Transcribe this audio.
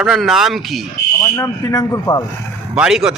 আপনার নাম কি? আমার নাম তৃণাঙ্কুর পাল। বাড়ি কোথায়?